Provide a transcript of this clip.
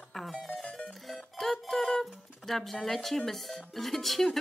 A. Dobrze, lecimy.